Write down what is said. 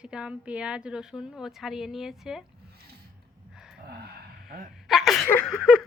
Capsicum, পেঁয়াজ, রসুন ও ছাড়িয়ে নিয়েছে।